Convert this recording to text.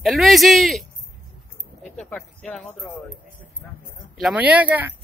¡El Luisi! Esto es para que hicieran otro edificio gigante, ¿verdad? ¿Y la muñeca?